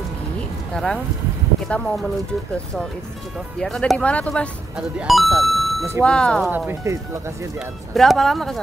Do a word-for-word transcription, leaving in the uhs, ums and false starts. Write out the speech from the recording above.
Sekarang kita mau menuju ke Seoul Institute of the Art. Ada di mana tuh, Mas? Ada di Ansan. Meskipun Wow. Seoul, tapi lokasinya di Ansan. Berapa lama ke sana?